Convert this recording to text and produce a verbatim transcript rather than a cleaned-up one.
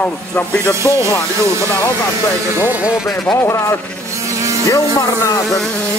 Dan Pieter Tolsma, die doet het vandaag ook uitstekend. Hoor, hoor, Hogerhuis. Jilmar Nazen.